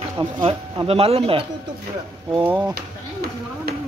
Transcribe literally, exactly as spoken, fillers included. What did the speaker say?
Sampai malam ya? Tutup ya. Oh. Masih malam.